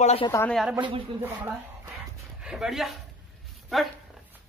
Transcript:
बड़ा शैतान है यार, बड़ी मुश्किल से पकड़ा है। बैठ जा, बैठ।